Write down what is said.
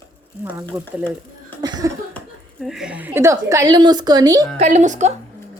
నాకు గుర్తులేదు. ఇదో కళ్ళు మూసుకొని, కళ్ళు మూసుకో.